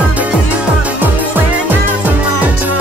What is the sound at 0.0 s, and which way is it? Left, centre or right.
Music, right.